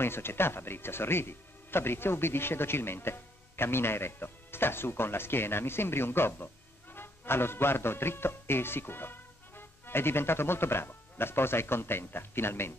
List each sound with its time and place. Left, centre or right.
0.0 s speech: left